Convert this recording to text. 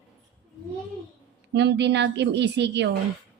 Ngem di nag-MECQ.